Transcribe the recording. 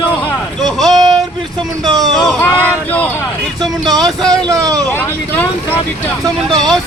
జోహార్ బిర్సా ముండా, జోహార్ జోహార్. బిర్సా ముండా ఆశయాలు, బిర్సా ముండా.